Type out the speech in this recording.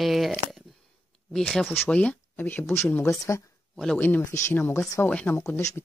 بيخافوا شوية، ما بيحبوش المجازفة، ولو ان ما فيش هنا مجازفة وإحنا ما كناش.